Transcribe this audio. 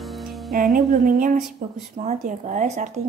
Nah, ini bloomingnya masih bagus banget ya guys. Artinya